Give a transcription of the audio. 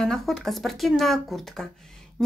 Находка — спортивная куртка.